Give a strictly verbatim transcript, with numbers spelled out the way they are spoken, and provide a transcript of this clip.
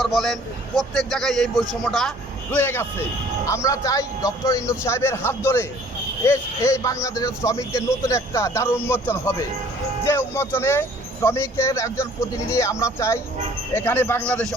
বলেন, প্রত্যেক জায়গায় এই বৈষম্যটা রয়ে গেছে। আমরা চাই ডক্টর ইউনূস সাহেবের হাত ধরে এই এই বাংলাদেশের শ্রমিকদের নতুন একটা দ্বার উন্মোচন হবে, যে উন্মোচনে শ্রমিকের একজন প্রতিনিধি আমরা চাই এখানে বাংলাদেশ।